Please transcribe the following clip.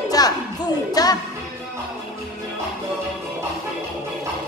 자, 쿵짜.